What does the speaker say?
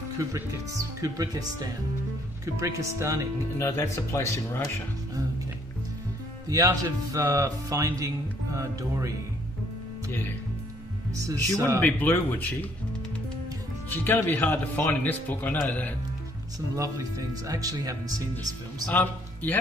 Kubrickistan. Kubrickistani. No, that's a place in Russia. Oh, okay. The Art of Finding Dory. Yeah. She wouldn't be blue, would she? She's going to be hard to find in this book, I know that. Some lovely things. I actually haven't seen this film. So. You